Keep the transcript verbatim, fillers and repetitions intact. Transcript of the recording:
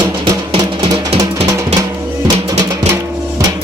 (no speech)